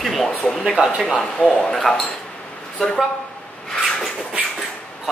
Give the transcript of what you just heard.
ที่เหมาะสมในการใช้งานท่อนะครับ สวัสดีครับ